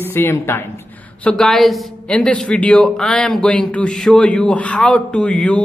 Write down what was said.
Same time. So guys, in this video I am going to show you how to